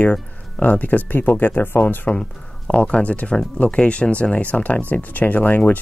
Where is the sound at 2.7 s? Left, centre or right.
Left.